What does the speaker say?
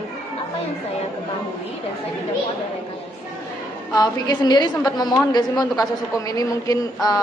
Apa yang saya ketahui dan saya tidak mau ada rekayasa. Vicky sendiri sempat memohon gak sih Mbak untuk kasus hukum ini mungkin?